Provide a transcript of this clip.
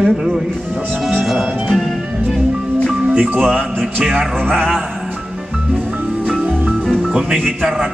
Pueblo y la Susana. Y cuando eché a rodar con mi guitarra.